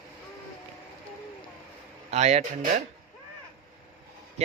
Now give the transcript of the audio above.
आया थंडर।